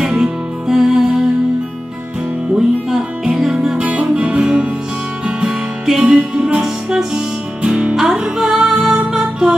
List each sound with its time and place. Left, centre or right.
0.0 s music: centre
2.5 s music: centre
3.7 s music: right
7.9 s music: centre